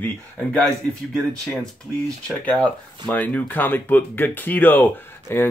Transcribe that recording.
And guys, if you get a chance, please check out my new comic book, Gakido. And